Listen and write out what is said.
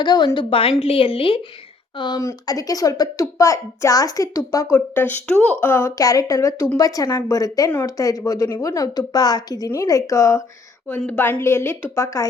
ಆಗ ಒಂದು ಬಾಣಲಿಯಲ್ಲಿ ಅದಕ್ಕೆ ಸ್ವಲ್ಪ ತುಪ್ಪ, ಜಾಸ್ತಿ ತುಪ್ಪ ಕೊಟ್ಟಷ್ಟು ಕ್ಯಾರೆಟ್ ಹಲ್ವ ತುಂಬ ಚೆನ್ನಾಗಿ ಬರುತ್ತೆ. ನೋಡ್ತಾ ಇರ್ಬೋದು ನೀವು, ನಾವು ತುಪ್ಪ ಹಾಕಿದ್ದೀನಿ. ಲೈಕ್ ಒಂದು ಬಾಣಲಿಯಲ್ಲಿ ತುಪ್ಪ ಕಾಯಿ.